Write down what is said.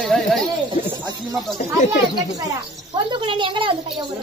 அசிங்கமா பேசுற. பொந்துக்குள்ள எங்களை வந்து கையை.